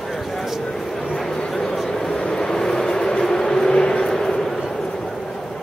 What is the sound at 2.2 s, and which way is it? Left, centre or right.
Vehicle, centre.